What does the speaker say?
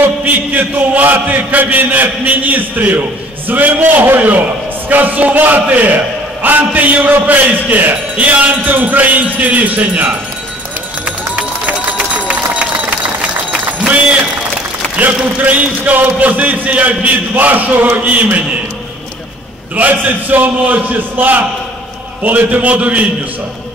Пікетувати Кабінет міністрів з вимогою скасувати антиєвропейське і антиукраїнське рішення. Ми, як українська опозиція, від вашого імені 27 числа полетимо до Вільнюса.